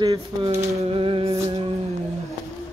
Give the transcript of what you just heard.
Beautiful.